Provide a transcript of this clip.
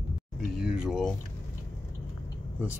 The usual. This